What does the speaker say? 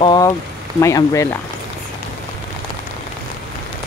Of my umbrella.